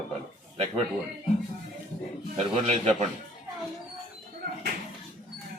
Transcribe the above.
రూపాయలు లెక్క పెట్టుకోండి. సరిపోయిన లేదు చెప్పండి.